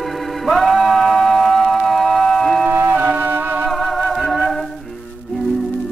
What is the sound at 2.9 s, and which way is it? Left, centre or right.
Music, right.